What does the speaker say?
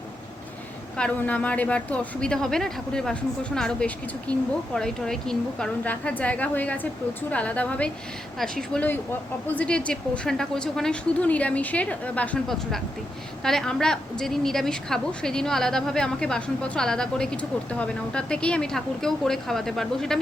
কারণ আমার এবার তো অসুবিধা হবে না, ঠাকুরের বাসন কোসন আরও বেশ কিছু কিনবো, কড়াই টড়াই কিনবো, কারণ রাখার জায়গা হয়ে গেছে প্রচুর। আলাদাভাবে আশিস বলে ওই অপোজিটের যে পোর্শনটা করেছে ওখানে শুধু নিরামিষের বাসনপত্র রাখতে, তাহলে আমরা যেদিন নিরামিষ খাবো সেদিনও আলাদাভাবে আমাকে বাসনপত্র আলাদা করে কিছু করতে হবে না, ওটার থেকেই আমি ঠাকুরকেও করে খাওয়াতে পারবো, সেটা আমি।